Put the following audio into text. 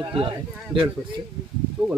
दिया है 1.5 फीट से। तो।